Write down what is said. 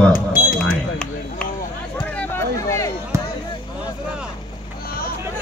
9.